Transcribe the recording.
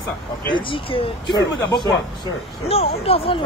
Ça. Il dit que. Tu filmes d'abord quoi? Non, on doit voir le.